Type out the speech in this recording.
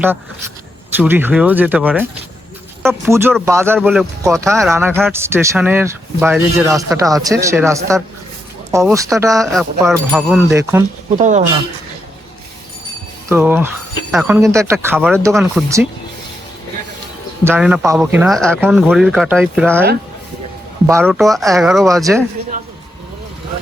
চুরি হয়েও যেতে পারে। পুজোর বাজার বলে কথা। রানাঘাট স্টেশনের বাইরে যে রাস্তাটা আছে সে রাস্তার অবস্থাটা একবার ভাবুন, দেখুন। কোথাও যাবো না। তো এখন কিন্তু একটা খাবারের দোকান খুঁজছি, জানি না পাবো কিনা। এখন ঘড়ির কাঁটায় প্রায় 12টা 11 বাজে।